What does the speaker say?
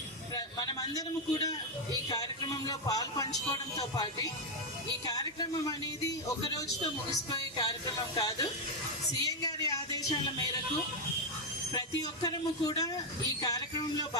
మనమందరము కూడా ఈ కార్యక్రమంలో పాలు పంచుకోవడంతో పాటు ఈ కార్యక్రమం అనేది ఒక రోజుతో ముగిసిపోయే కార్యక్రమం కాదు. సీఎం గారి ఆదేశాల మేరకు ప్రతి ఒక్కరము కూడా ఈ కార్యక్రమంలో.